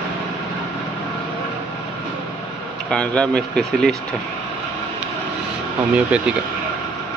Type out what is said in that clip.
कांड्रा में स्पेशलिस्ट है होम्योपैथी का।